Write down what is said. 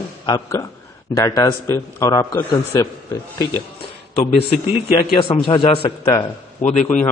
आपका डाटास पे और आपका कंसेप्ट पे, ठीक है। तो बेसिकली क्या क्या समझा जा सकता है वो देखो यहाँ।